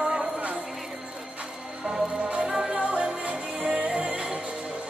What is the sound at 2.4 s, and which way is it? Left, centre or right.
Music, centre.